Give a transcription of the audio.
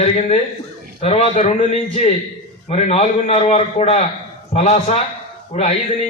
జరిగింది. తర్వాత 2 నుంచి మరి 4:30 వరకు కూడా పలాస, ఇప్పుడు 5 నుంచి.